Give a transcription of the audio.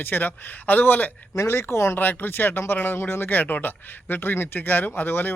തരാം. അതുപോലെ നിങ്ങൾ ഈ കോൺട്രാക്ടർ ചേട്ടൻ പറയണതും കൂടി ഒന്ന് കേട്ടോട്ടാ. ഇത് ട്രിനിറ്റിക്കാരും അതുപോലെ.